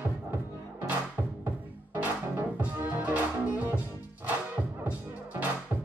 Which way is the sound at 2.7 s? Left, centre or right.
Right.